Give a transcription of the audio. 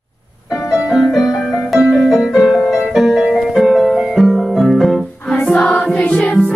I saw three ships.